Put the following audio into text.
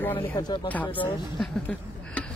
Thompson.